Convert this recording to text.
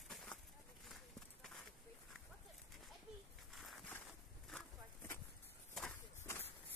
Poď sem, Epi. No poď.